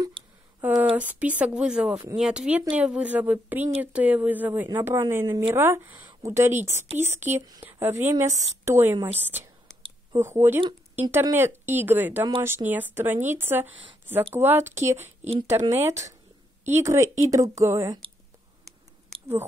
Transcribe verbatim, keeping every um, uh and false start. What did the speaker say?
Э, список вызовов, неответные вызовы, принятые вызовы, набранные номера, удалить списки, время, стоимость. Выходим. Интернет-игры, домашняя страница, закладки, интернет, игры и другое.